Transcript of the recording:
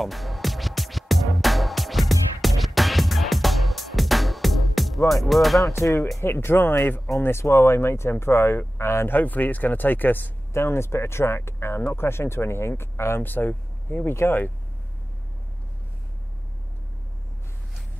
Right, we're about to hit drive on this Huawei Mate 10 Pro, and hopefully it's going to take us down this bit of track and not crash into anything. So here we go.